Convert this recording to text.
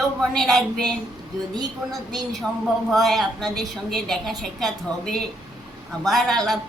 মনে রাখবেন, যদি কোনো দিন সম্ভব হয় আপনাদের সঙ্গে দেখা সাক্ষাৎ হবে, আবার আলাপ।